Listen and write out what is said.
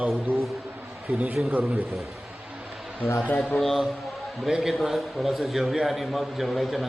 उदू finishing करून घेतो आहे. तर आता थोडं ब्रेक येतो आहे, थोडंसं जेवूया आणि मग जेवल्याच्या.